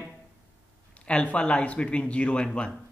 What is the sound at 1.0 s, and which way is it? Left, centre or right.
Speech, left.